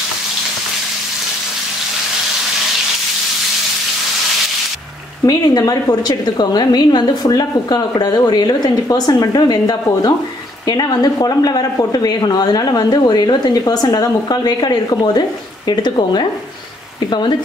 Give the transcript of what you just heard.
மீன் இந்த மாதிரி பொரிச்சு எடுத்துக்கோங்க. மீன் வந்து ஃபுல்லாக குக் ஆகக்கூடாது, ஒரு 75% மட்டும் வெந்தால் போதும். ஏன்னா வந்து குழம்புல வேற போட்டு வேகணும். அதனால வந்து ஒரு 75% அதான் முக்கால் வேக்காடு இருக்கும்போது எடுத்துக்கோங்க. இப்போ வந்து